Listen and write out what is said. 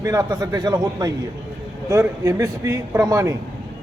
आता सध्याच्याला होत नाही आहे. तर MSP प्रमाणे.